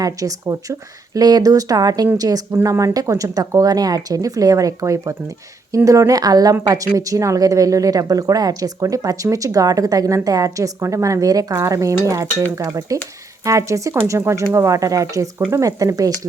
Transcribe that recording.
Add చేసుకోవచ్చు. లేదు starting చేసుకున్నామంటే కొంచెం తక్కువగానే యాడ్ చేయండి, ఫ్లేవర్ ఎక్కువైపోతుంది. ఇందులోనే అల్లం, పచ్చిమిర్చి, 4-5 వెల్లుల్లి రెబ్బలు కూడా యాడ్ చేసుకోండి. పచ్చిమిర్చి ఘాటుకు తగినంత యాడ్ చేసుకోండి, మనం వేరే కారం ఏమీ యాడ్ చేయం కాబట్టి. యాడ్ చేసి కొంచెం కొంచెంగా వాటర్ యాడ్ చేసుకుంటూ మెత్తని పేస్ట్.